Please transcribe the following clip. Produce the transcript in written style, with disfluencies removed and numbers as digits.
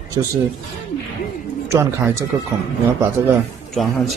就是钻开这个孔，然后把这个装上去。